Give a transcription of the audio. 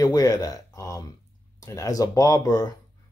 Aware of that. And as a barber,